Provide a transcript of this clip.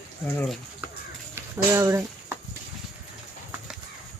അതവിടെ.